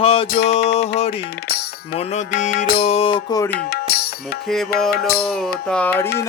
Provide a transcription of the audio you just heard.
ভজ হরি মন দৃঢ় করি, মুখে বল তারি।